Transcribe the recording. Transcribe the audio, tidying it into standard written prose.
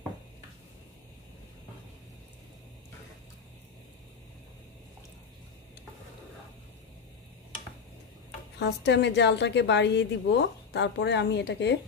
ফার্স্টে আমি জালটাকে বাড়িয়ে দিব, তারপরে আমি এটাকে